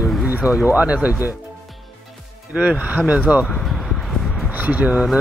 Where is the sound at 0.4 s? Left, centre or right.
Left.